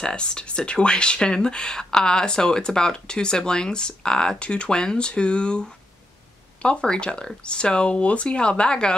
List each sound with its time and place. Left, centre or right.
0.0 s speech: left